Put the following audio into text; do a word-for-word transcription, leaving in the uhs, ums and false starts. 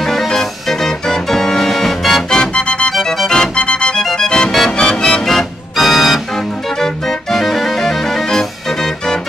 (no speech)